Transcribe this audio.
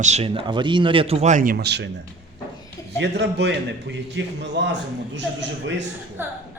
Машини, аварійно-рятувальні машини. Є драбини, по яких ми лазимо дуже-дуже високо.